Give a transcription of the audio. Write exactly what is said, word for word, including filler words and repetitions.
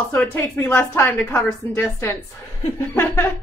So it takes me less time to cover some distance.